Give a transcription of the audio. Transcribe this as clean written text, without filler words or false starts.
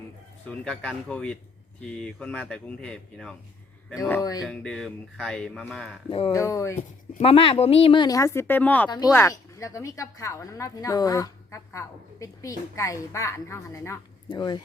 ศูนย์กักกันโควิด ที่คนมาแต่กรุงเทพพี่น้อง ไปมอบเครื่องดื่มไข่มาม่า โดย โดย มาม่าบ่มีมื้อนี้เฮาสิไปมอบพวก แล้วก็มีกับข้าวนำเนาะพี่น้อง โดย เนาะกับข้าวเป็นปิ้งไก่บ้านเฮาหั่นแหละเนาะ โดย